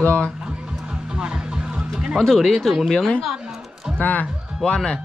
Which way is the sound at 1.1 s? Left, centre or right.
Right.